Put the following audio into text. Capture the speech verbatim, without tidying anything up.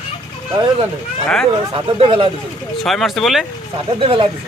তাই জানে। হ্যাঁ? সাতের দিয়ে ফেলা দিছে। ছয় মারছে বলে। সাতের দিয়ে ফেলা দিছে।